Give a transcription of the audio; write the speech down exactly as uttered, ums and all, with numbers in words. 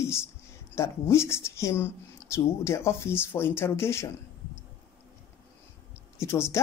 That whisked him to their office for interrogation. It was.